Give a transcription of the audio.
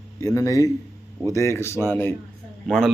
என்ன நெய்? உதயகிருஷ்ணா நெய். மணல்.